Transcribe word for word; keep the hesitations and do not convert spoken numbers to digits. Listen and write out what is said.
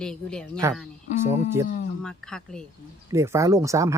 เลขอยู่แล้ว ครับ ย่านี่ สองเจ็ด เอามักคักเลข เลขฟ้าโล่งสาม